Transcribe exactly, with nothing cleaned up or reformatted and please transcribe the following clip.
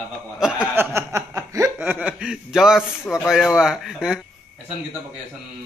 Lapak orang. Jos pokoknya mah. Esen kita pakai esen.